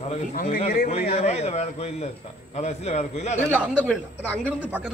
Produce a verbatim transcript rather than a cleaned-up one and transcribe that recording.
அங்க இறைவன் கோயிலா இல்ல வேற கோயில்ல இருக்கா? காளஹஸ்தியில வேற கோயிலா? இல்ல, அந்த கோயில் அது அங்கிருந்து பக்கத்துல.